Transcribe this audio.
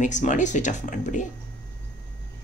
Mix ಮಾಡಿ switch off ಮಾಡಿಬಿಡಿ.